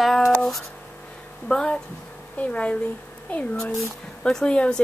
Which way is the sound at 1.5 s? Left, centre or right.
Centre.